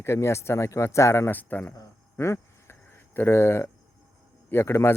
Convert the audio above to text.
कमी असताना किंवा चारा नसताना. हं? तर याकडं माझं.